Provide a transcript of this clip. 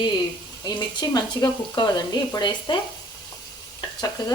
ఈ మిర్చి మంచిగా కుక్ అవ్వదండి. ఇప్పుడు వేస్తే చక్కగా.